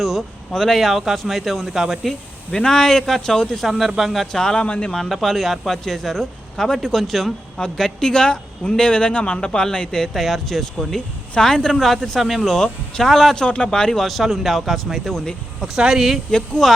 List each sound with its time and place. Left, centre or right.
0.0 s a sound: centre
0.5 s speech: centre
0.8 s speech: centre
2.5 s speech: centre
3.7 s speech: centre
4.3 s speech: centre
4.6 s speech: left
4.9 s speech: centre
8.1 s speech: left
10.2 s speech: centre
12.5 s speech: centre
13.3 s speech: left
14.0 s speech: centre
15.8 s speech: centre